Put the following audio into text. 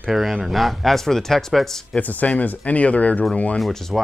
pair in or not. As for the tech specs, it's the same as any other Air Jordan 1, which is why